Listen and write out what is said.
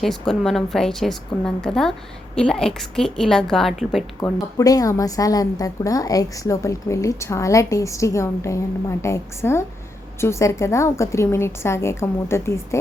చేసుకొని మనం ఫ్రై చేసుకున్నాం కదా, ఇలా ఎగ్స్కి ఇలా ఘాట్లు పెట్టుకోండి. అప్పుడే ఆ మసాలా అంతా కూడా ఎగ్స్ లోపలికి వెళ్ళి చాలా టేస్టీగా ఉంటాయి అన్నమాట ఎగ్స్. చూసారు కదా, ఒక 3 మినిట్స్ ఆగాక మూత తీస్తే.